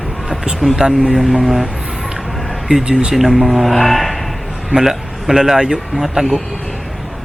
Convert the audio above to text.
Tapos puntahan mo yung mga agency ng mga malalayo, mga tago.